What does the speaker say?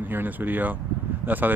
Here in this video. That's how they